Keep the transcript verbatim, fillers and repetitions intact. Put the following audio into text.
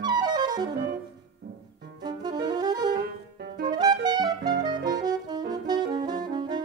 (no speech)